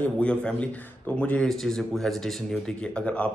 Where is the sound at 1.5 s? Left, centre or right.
Centre.